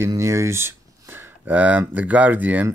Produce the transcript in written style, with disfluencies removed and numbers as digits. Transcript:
News, The Guardian.